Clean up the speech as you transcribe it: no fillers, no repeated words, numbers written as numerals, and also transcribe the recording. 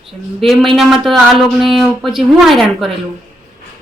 2 મહિનામાં તો આ લોકોને પછી હું હેરાન કરેલું.